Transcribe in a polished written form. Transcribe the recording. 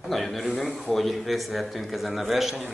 Nagyon örülünk, hogy részt vehettünk ezen a versenyen.